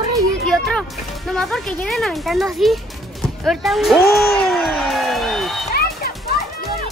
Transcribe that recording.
Y otro, nomás porque llegan aventando así. Ahorita uno. ¡Oh!